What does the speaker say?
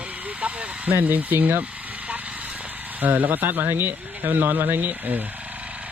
แน่นจริง ๆ ครับ เออ แล้วก็ตัดมาทางนี้ ให้มันนอนมาทางนี้ เออ